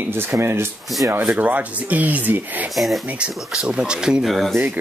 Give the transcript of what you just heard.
And just come in and just, you know, the garage is easy, and it makes it look so much cleaner and bigger.